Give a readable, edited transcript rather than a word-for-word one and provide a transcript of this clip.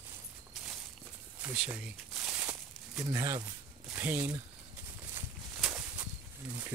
Wish I didn't have the pain and could.